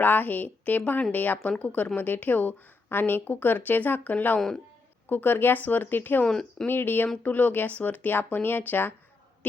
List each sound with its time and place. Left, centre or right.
0.0 s a woman's voice: left
4.4 s speech: centre
5.0 s a woman's voice: left
6.2 s speech: centre
6.7 s a woman's voice: left